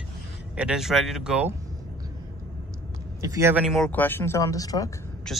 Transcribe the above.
It is ready to go. If you have any more questions on this truck, just